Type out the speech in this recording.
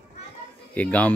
ये गांव।